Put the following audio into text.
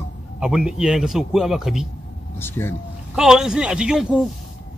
Abin da iyayenka suka koya maka bi. Gaskiya ne. Kawai in sun a cikin ku.